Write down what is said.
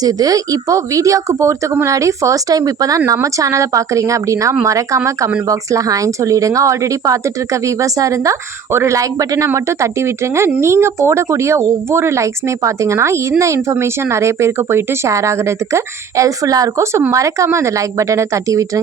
இது இப்போது வீடியோக்கு போகிறதுக்கு முன்னாடி ஃபர்ஸ்ட் டைம் இப்போ தான் நம்ம சேனலை பார்க்குறீங்க அப்படின்னா மறக்காமல் கமெண்ட் பாக்ஸில் ஹாய்ன்னு சொல்லிவிடுங்க. ஆல்ரெடி பார்த்துட்டு இருக்க வியூவர்ஸாக இருந்தால் ஒரு லைக் பட்டனை மட்டும் தட்டி விட்டுருங்க. நீங்கள் போடக்கூடிய ஒவ்வொரு லைக்ஸுமே பார்த்தீங்கன்னா இந்த இன்ஃபர்மேஷன் நிறைய பேருக்கு போயிட்டு ஷேர் ஆகிறதுக்கு ஹெல்ப்ஃபுல்லாக இருக்கும். ஸோ மறக்காமல் அந்த லைக் பட்டனை தட்டி விட்டுருங்க.